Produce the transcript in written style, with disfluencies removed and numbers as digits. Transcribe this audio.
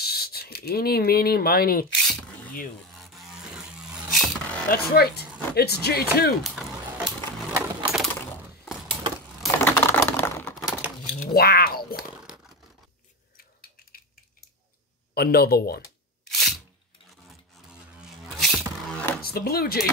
Eeny, meeny, miny, you. That's right, it's J2. Wow. Another one. It's the blue J.